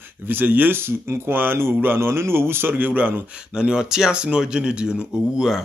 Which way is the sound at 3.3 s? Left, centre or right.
Centre.